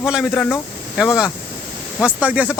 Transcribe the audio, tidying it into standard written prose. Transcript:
आहे मित्रांनो. हे बघा, मस्त अगदी असं.